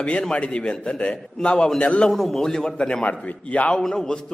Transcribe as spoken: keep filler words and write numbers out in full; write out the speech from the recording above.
ನಾವೇನ್ ಮಾಡಿದೀವಿ ಅಂತಂದ್ರೆ, ನಾವು ಅವನ್ನೆಲ್ಲವನ್ನು ಮೌಲ್ಯವರ್ಧನೆ ಮಾಡ್ತೀವಿ. ಯಾವನ ವಸ್ತು.